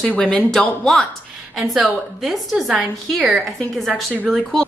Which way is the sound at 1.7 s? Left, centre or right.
Centre.